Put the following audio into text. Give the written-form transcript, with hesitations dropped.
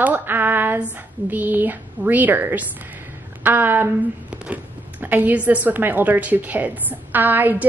As the readers. I use this with my older two kids. I did.